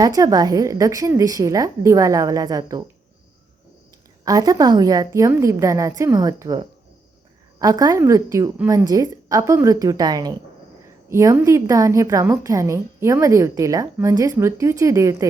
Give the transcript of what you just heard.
घराच्या बाहेर दक्षिण दिशेला दिवा लावला जातो. आता पाहूयात यमदीपदानाचे महत्त्व. अकाल मृत्यू म्हणजेच अपमृत्यू टाळणे. यमदीपदान हे प्रामुख्याने यमदेवतेला म्हणजेच मृत्यूचे देवतेला.